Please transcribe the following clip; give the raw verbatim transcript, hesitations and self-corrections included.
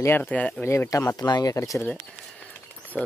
விளையாடுறதுக்காக வெளியே விட்டால் மற்ற நாய்ங்க கடிச்சிருது. ஸோ.